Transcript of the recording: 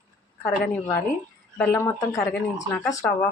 కరగనివ్వాలి. బెల్లం మొత్తం కరగనించినాక stove off.